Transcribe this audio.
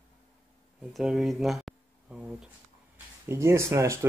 Это видно. Вот. Единственное, что